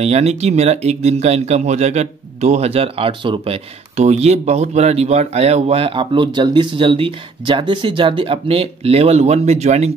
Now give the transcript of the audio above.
यानी कि मेरा एक दिन का इनकम हो जाएगा 2800 रुपये। तो ये बहुत बड़ा रिवार्ड आया हुआ है। आप लोग जल्दी से जल्दी ज़्यादा से ज़्यादा अपने लेवल 1 में ज्वाइनिंग।